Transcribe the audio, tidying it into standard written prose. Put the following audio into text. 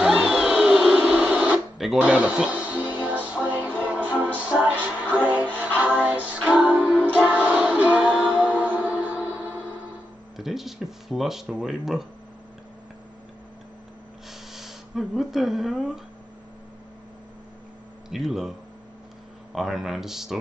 They go down the flush. Did they just get flushed away, bro? Like, what the hell? You love. All right, man. This is